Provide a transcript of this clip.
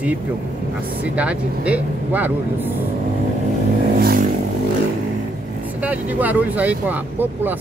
A cidade de Guarulhos. Cidade de Guarulhos aí com a população.